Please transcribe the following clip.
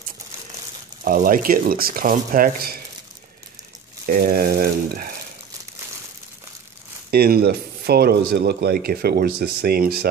I like it. It looks compact, and in the photos it looked like if it was the same size.